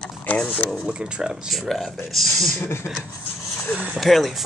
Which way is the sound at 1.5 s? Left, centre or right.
Centre.